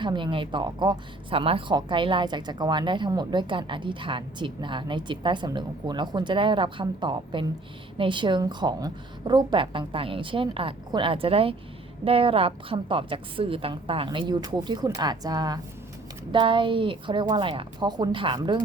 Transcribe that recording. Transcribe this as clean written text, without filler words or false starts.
ทำยังไงต่อก็สามารถขอ guideline จากจักรวาลได้ทั้งหมดด้วยการอธิษฐานจิตนะคะในจิตใต้สำนึกของคุณ แล้วคุณจะได้รับคำตอบเป็นในเชิงของรูปแบบต่างๆ อย่างเช่นคุณอาจจะได้รับคำตอบจากสื่อต่างๆ ใน YouTube ที่คุณอาจจะ ได้เขาเรียกว่าอะไรอะพอคุณถามเรื่อง